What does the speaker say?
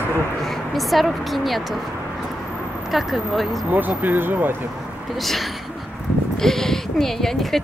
Мясорубки нету. Как его? Можно переживать это. Не, я не хочу.